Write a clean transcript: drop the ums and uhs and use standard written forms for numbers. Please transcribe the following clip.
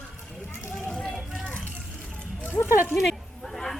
Wala mina.